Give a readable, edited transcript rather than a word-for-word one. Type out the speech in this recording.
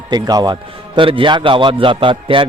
प्रत्येक गावात. तर ज्या गावात जातात त्या.